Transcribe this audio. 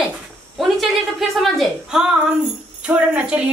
उन्हीं चल जाए तो फिर समझ जाए। हाँ, हम छोड़े ना, चलिए।